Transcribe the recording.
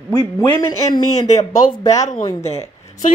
We women and men, they're both battling that. So you